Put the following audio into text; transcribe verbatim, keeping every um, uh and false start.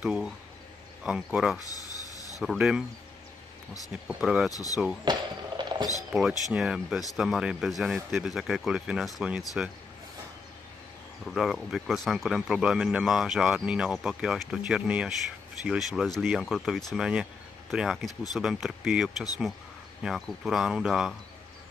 Tu Ankora s Rudym, vlastně poprvé, co jsou společně, bez Tamary, bez Janity, bez jakékoliv jiné slonice. Ruda obvykle s Ankorem problémy nemá žádný, naopak je až dotěrný, až příliš vlezlý. Ankor to víceméně to nějakým způsobem trpí, občas mu nějakou tu ránu dá.